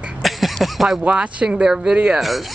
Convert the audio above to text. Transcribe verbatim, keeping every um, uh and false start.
By watching their videos.